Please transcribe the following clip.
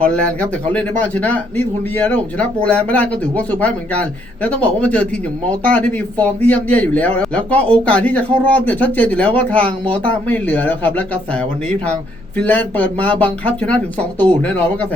ฮอลแลนด์ครับแต่เขาเล่นในบ้านชนะลิทัวเนียนะผมชนะโปแลนด์ไม่ได้ก็ถือว่าเซอร์ไพรส์เหมือนกัน แล้วต้องบอกว่ามาเจอทีมอย่างมอลตาที่มีฟอร์มที่ย่ำแย่อยู่แล้ว แล้วก็โอกาสที่จะเข้ารอบเนี่ยชัดเจนอยู่แล้วว่าทางมอลตาไม่เหลือแล้วครับและกระแสวันนี้ทางฟินแลนด์เปิดมาบังคับชนะถึง2ประตูแน่นอนว่ากระแส